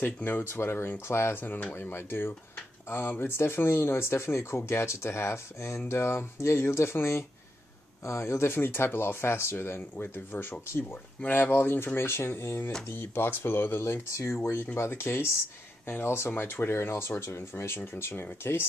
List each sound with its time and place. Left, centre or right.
0.2 s speech: left
11.1 s speech: left